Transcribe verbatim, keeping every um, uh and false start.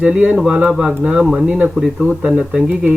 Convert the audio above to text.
ಜಲಿಯನ್ ವಾಲಾಬಾಗ್ನ ಮಣ್ಣಿನ ಕುರಿತು ತನ್ನ ತಂಗಿಗೆ.